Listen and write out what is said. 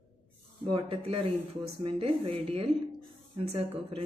ബോട്ടത്തിലെ reinforcement radial and circumferential.